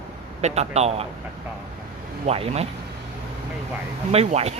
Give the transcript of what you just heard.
ไปตัดต่อ ตัดต่อครับ ไหวไหม ไม่ไหวครับ ไม่ไหว